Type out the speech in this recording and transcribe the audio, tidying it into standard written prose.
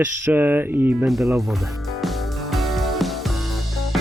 Jeszcze i będę lał wodę.